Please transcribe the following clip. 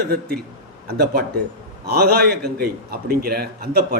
ரதத்தில் அந்த பாட்டு, ஆகாய கங்கை அப்படிங்கிற அந்த பாட்டு.